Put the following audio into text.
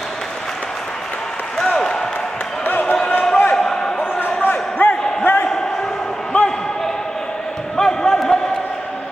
No! No, open up right! Open up right! Right, right! Mike! Mike, right, Mike!